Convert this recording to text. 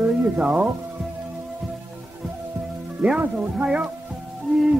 一手，两手叉腰，一。